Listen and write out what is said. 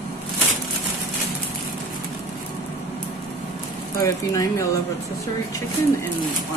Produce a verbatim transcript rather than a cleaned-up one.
So if you know me, I love rotisserie chicken, and